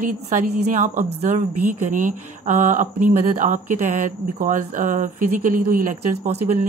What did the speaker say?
सारी चीज़ें आप ऑब्ज़र्व भी करें अपनी मदद आपके तहत, because physically तो ये लेक्चर्स पॉसिबल।